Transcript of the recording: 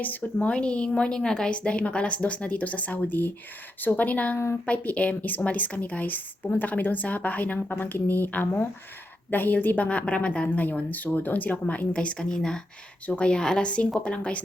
Good morning. Morning na guys dahil mag alas 2 na dito sa Saudi. So kaninang 5 p.m. is umalis kami guys. Pumunta kami doon sa bahay ng pamangkin ni Amo dahil di ba nga Ramadan ngayon. So doon sila kumain guys kanina. So kaya alas 5 pa lang guys.